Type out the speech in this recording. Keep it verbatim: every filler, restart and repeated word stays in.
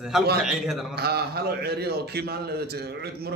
Hal ka ceeri hadana marka. Haa, halow ceeriyo oo kii maalin cud.